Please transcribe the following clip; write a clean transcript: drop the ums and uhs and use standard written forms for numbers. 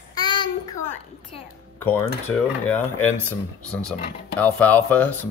And corn too. Corn too, yeah. And some alfalfa, some